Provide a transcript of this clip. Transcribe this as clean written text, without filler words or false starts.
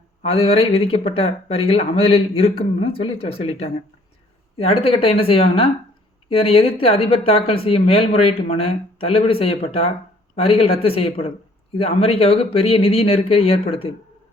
அதுவரை விதிக்கப்பட்ட வரிகள் அமலில் இருக்கும்னு சொல்லிட்டாங்க. இது அடுத்த கட்டம் என்ன செய்வாங்கன்னா, இதனை எதிர்த்து அதிபர் தாக்கல் செய்யும் மேல்முறையீட்டு மனு தள்ளுபடி செய்யப்பட்டால் வரிகள் ரத்து செய்யப்படும். இது அமெரிக்காவுக்கு பெரிய நிதி நெருக்கடி ஏற்படுத்தும்.